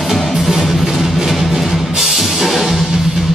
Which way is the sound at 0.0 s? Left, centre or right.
Centre.